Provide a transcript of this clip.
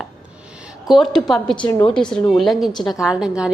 Court పంపించిన నోటీసులను ఉల్లంఘించిన కారణంగానే.